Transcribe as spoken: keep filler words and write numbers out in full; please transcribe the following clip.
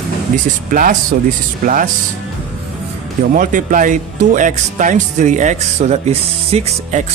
This is plus, so this is plus. You multiply two x times three x, so that is six x.